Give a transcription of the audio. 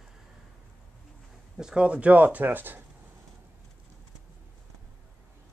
It's called the jaw test.